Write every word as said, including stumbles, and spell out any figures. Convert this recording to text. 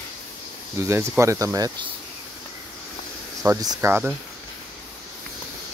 duzentos e quarenta metros, só de escada.